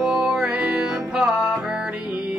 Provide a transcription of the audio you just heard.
War and poverty.